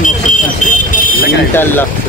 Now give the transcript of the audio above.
Interlock.